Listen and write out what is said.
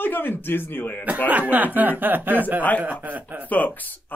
Like I'm in Disneyland, by the way, dude. Because folks,